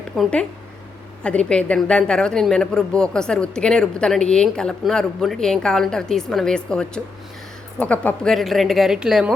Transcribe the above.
పెట్టుకుంటే అదిరిపోయిద్ది. దాని తర్వాత నేను మినప రుబ్బు ఒక్కోసారి ఉత్తిగానే రుబ్బుతానండి, ఏం కలపను. ఆ రుబ్బు ఉంటే ఏం కావాలంటే అవి తీసి మనం వేసుకోవచ్చు. ఒక పప్పు గరిటెలు 2 గరిటెలు ఏమో.